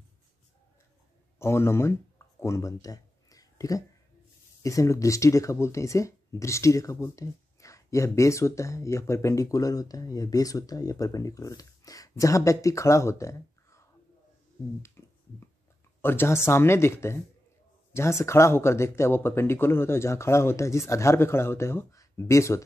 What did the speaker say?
अवनमन कोण बनता है, ठीक है। इसे हम लोग दृष्टि रेखा बोलते हैं, इसे दृष्टि रेखा बोलते हैं। यह बेस होता है, यह परपेंडिकुलर होता है, यह बेस होता है, यह परपेंडिकुलर होता है। जहाँ व्यक्ति खड़ा होता है और जहाँ सामने देखता है, जहाँ से खड़ा होकर देखता है वो परपेंडिकुलर होता है, जहाँ खड़ा होता है, जिस आधार पर खड़ा होता है वो बेस होता है।